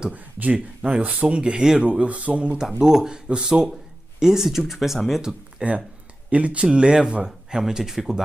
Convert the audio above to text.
De, não, eu sou um guerreiro, eu sou um lutador, eu sou... Esse tipo de pensamento, ele te leva realmente à dificuldade.